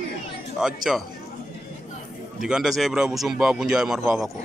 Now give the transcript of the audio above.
Acca diggante Cheikh Ibra bu Sum Babou Ndiaye Mar Fafako.